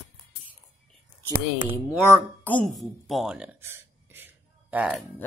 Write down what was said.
Today, more Kung Fu Panda. And